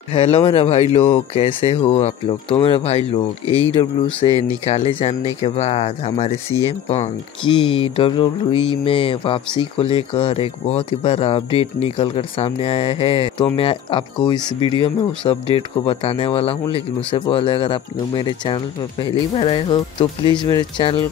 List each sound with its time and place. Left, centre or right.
0.1 s speech: left